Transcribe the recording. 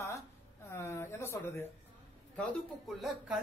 என்ன சொல்றது, ததுப்புக்குள்ள.